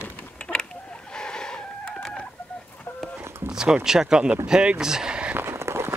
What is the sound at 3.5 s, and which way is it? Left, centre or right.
Speech, centre.